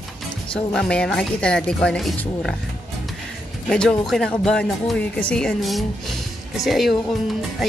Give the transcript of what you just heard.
So, mamaya makikita natin kung anong itsura. Medyo kinakabahan ako eh kasi ayokong.